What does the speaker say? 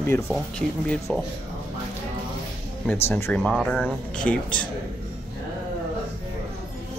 Beautiful, cute and beautiful. Mid-century modern, cute.